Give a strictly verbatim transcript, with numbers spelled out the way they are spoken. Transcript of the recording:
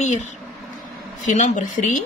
في number three.